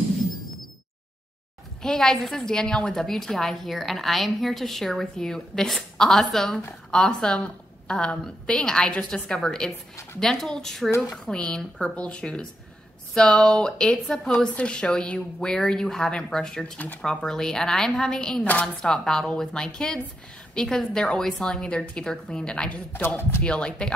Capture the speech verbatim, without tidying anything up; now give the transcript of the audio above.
Hey guys, this is Danielle with W T I here, and I am here to share with you this awesome, awesome um, thing I just discovered. It's Dental TruClean Purple Chews. So it's supposed to show you where you haven't brushed your teeth properly, and I'm having a nonstop battle with my kids because they're always telling me their teeth are cleaned and I just don't feel like they